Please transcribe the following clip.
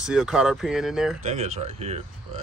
See a cotter pin in there? I think it's right here.